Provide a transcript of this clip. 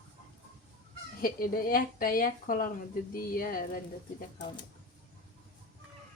এটা একটাই এক খোলার মধ্যে দিয়ে রান্না তুই খাওয়ানো।